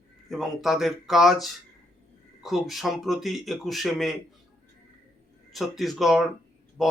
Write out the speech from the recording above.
এবং তাদের কাজ খুব সম্প্রতি 21শে মে ছত্তিশগড়।